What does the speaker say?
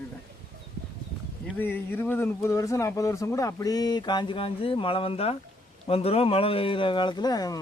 இது 20 30 வருஷம் 40 வருஷம் கூட அப்படியே காஞ்சி காஞ்சி மழை வந்தால் வந்துடும். மழை பெய்கிற காலத்தில்.